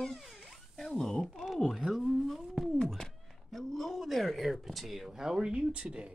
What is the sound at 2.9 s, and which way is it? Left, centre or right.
Speech, centre.